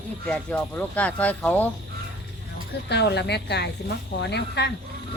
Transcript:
ที่แปดจะออกไปโลกาซอยเขา เอาคือเก่าละแม่กายสิมาขอแนวข้าง